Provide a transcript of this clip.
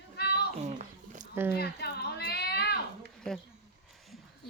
ເຈົ້າເອົາແລ້ວ.